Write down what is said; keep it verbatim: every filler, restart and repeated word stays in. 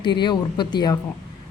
Bacteria உற்பத்தியாகும்.